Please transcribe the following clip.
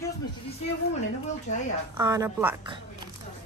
Excuse me, did you see a woman in a wheelchair? And a black.